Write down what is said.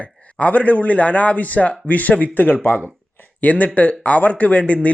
അവരുടെ ഉള്ളിൽ അനാവശ്യ വിഷവിത്തുകൾ പാകും. എന്നിട്ട് അവർക്ക് വേണ്ടി.